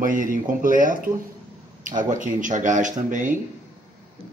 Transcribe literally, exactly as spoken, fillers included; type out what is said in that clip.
Banheirinho completo, água quente a gás também.